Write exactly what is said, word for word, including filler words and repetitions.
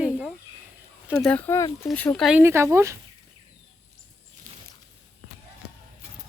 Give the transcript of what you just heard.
তো দেখো একদম শুকাইনি কাপড়।